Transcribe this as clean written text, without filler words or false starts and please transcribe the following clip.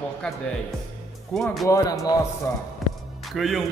Porca 10. Com agora a nossa canhão.